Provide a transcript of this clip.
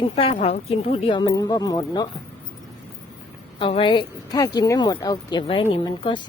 ปลาเผากินผู้เดียวมันบ่หมดเนาะ เอาไว้ ถ้ากินไม่หมดเอาเก็บไว้นี่มันก็เสีย